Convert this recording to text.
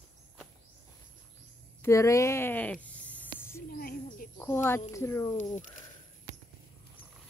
Tres. Cuatro.